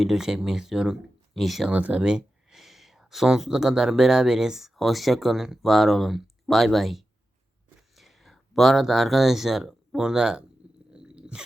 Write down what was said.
Video çekmek istiyorum. İnşallah tabi. Sonsuza kadar beraberiz. Hoşça kalın, var olun. Bay bay. Bu arada arkadaşlar, burada.